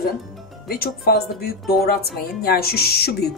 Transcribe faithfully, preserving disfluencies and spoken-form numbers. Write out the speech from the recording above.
Ve çok fazla büyük doğratmayın. Yani şu, şu büyük.